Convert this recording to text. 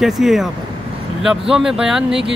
कैसी है यहाँ पर? लफ्ज़ों में बयान नहीं की।